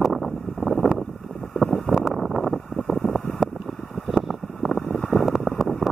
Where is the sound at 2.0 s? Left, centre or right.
Centre.